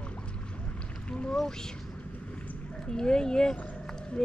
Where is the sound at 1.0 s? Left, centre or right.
Left.